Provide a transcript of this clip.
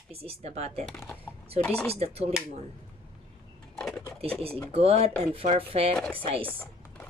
This is the butter. So this is the 2 lemon. This is a good and perfect size.